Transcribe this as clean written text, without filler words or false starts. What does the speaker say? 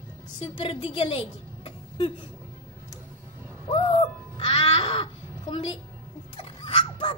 Superdigga lägg. Oh, ah, kommer bli drabbad.